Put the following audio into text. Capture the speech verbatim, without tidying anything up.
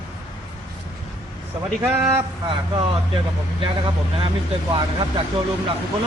สวัสดีครับอ่าก็เจอกับผมอีกแล้วนะครับผมนะฮะมิสเตอร์กวางนะครับจากโชว์รูมหลักคูโบ